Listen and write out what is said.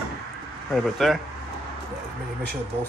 Right about there. Yeah, make sure the bolts.